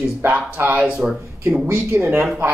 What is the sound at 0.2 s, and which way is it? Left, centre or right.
Speech, right.